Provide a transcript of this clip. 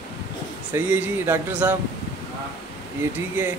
सही है जी डॉक्टर साहब, ये ठीक है।